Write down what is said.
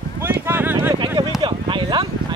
Huy sang, cánh kia Huy kìa, hay lắm.